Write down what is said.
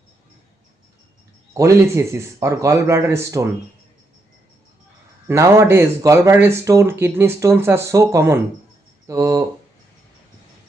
Cholelithiasis or gallbladder stone. Nowadays, gallbladder stone, kidney stones are so common. তো।